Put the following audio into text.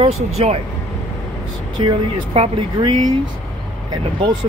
Universal joint. Securely is properly greased and the bolts are